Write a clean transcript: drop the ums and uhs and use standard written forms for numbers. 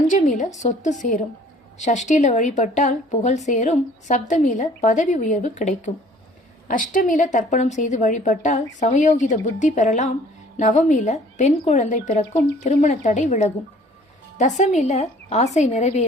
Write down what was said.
பஞ்சமியில சொத்து சேரும். ஷஷ்டியில வழிபட்டால் புகழ் சேரும். சப்தமியில பதவி உயர்வு கிடைக்கும். அஷ்டமியில தர்ப்பணம் செய்து வழிபட்டால் சமயோகித புத்தி பெறலாம். நவமியில பெண் குழந்தை பிறக்கும், திருமண தடை விலகும். தசமியில ஆசை நிறைவேறும்.